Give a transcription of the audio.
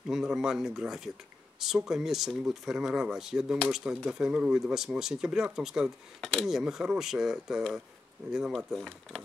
Ну, нормальный график. Сколько месяцев они будут формировать? Я думаю, что доформируют до 8 сентября, потом скажут, да не, мы хорошие, это виновата.